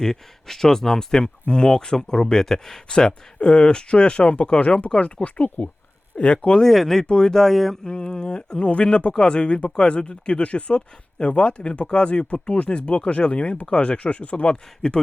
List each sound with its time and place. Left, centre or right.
0.0 s speech: centre
6.7 s speech: centre
7.9 s speech: centre